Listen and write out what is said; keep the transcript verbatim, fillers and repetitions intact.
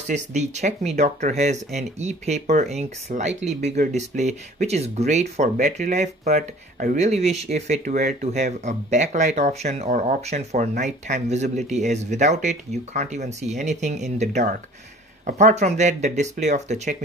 The Checkme Doctor has an e-paper ink slightly bigger display, which is great for battery life, but I really wish if it were to have a backlight option or option for nighttime visibility, as without it you can't even see anything in the dark. Apart from that, the display of the Checkme